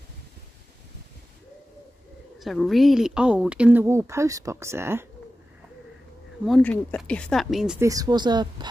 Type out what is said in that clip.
There's a really old in the wall post box there. I'm wondering if that means this was a